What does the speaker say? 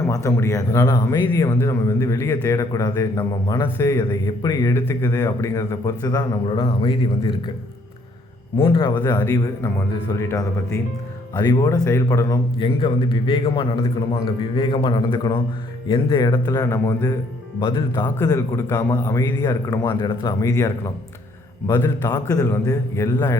மாற்ற முடியாது. அதனால் அமைதியை வந்து நம்ம வந்து வெளியே தேடக்கூடாது. நம்ம மனசு அதை எப்படி எடுத்துக்குது அப்படிங்கிறத பொறுத்து தான் நம்மளோட அமைதி வந்து இருக்குது. மூன்றாவது அறிவு. நம்ம வந்து சொல்லிட்டோம் அதை பற்றி. அறிவோடு செயல்படணும். எங்கே வந்து விவேகமாக நடந்துக்கணுமோ அங்கே விவேகமாக நடந்துக்கணும். எந்த இடத்துல நம்ம வந்து பதில் தாக்குதல் கொடுக்காம அமைதியாக இருக்கணுமோ அந்த இடத்துல அமைதியாக இருக்கணும். பதில் தாக்குதல் வந்து எல்லா